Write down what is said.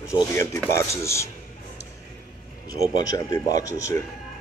There's all the empty boxes. There's a whole bunch of empty boxes here.